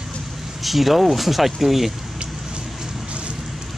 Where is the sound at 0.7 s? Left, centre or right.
Centre.